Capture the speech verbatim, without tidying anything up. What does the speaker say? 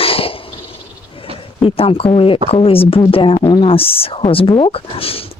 І там, коли колись буде у нас хозблок,